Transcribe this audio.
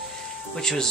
Which was